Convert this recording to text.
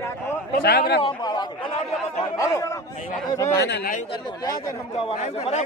સાહેબ રાખો. હાલો. ના, લાઈવ કરી. ત્યાં જઈને સમજાવવાના છે, બરાબર.